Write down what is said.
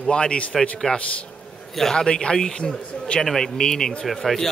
Why these photographs, how you can generate meaning through a photograph.